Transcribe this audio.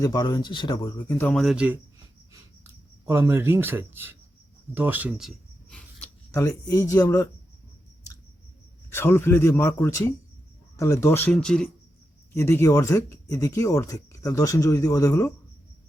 যে 12 ইঞ্চি সেটা বসবে, কিন্তু আমাদের যে কলামের রিং সাইজ 10 ইঞ্চি, তাহলে এই যে আমরা শল ফেলে দিয়ে মার্ক করেছি, তাহলে 10 ইঞ্চির এদিকে অর্ধেক, এদিকে অর্ধেক, তাহলে 10 ইঞ্চি এদিকে অর্ধেক হলো।